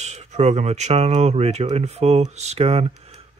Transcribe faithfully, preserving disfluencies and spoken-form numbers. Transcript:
Program a channel, radio info, scan.